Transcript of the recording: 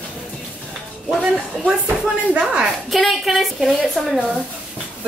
Well then, what's the fun in that? Can I get salmonella?